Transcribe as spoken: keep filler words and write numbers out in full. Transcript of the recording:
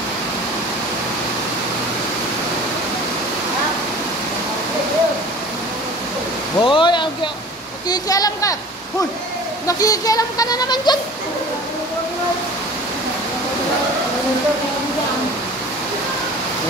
Hoy, ang nakikialam ka. Hoy, nakikialam ka na naman dyan.